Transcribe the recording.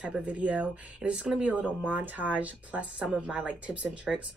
Type of video, and it's gonna be a little montage plus some of my like tips and tricks.